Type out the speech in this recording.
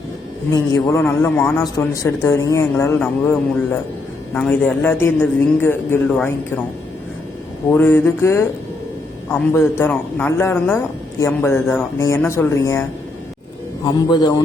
நீங்கள் இவ்வளோ நல்ல மானா ஸ்டோன்ஸ் எடுத்து வரீங்க, எங்களால் நம்பவே முடியல. நாங்கள் இது எல்லாத்தையும் இந்த விங்கு கில்டு வாங்கிக்கிறோம். ஒரு இதுக்கு 50 தரோம், நல்லா இருந்தால் 80 தரோம். நீங்கள் என்ன சொல்கிறீங்க? 50.